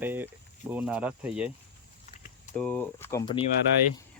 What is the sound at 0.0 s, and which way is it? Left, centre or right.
Speech, centre.